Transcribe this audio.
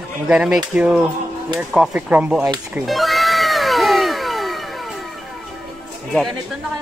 I'm gonna make you your coffee crumble ice cream. Is that? Ganito na.